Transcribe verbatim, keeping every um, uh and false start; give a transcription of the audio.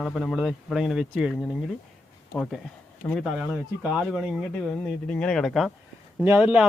അപ്പോൾ നമ്മൾ ഇവിടെ ഇങ്ങനെ വെച്ച് കഴിഞ്ഞിട്ടുണ്ടെങ്കിൽ ഓക്കെ, നമുക്ക് തലയണ വെച്ച് കാല് വേണമെങ്കിൽ ഇങ്ങോട്ട് വേണം നീട്ടിട്ട് ഇങ്ങനെ കിടക്കാം. ഇനി അതല്ല.